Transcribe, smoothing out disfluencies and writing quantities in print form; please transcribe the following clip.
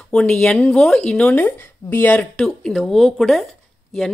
ஒன்று NO, இன்னொன்று Br2. இந்த O கூட N.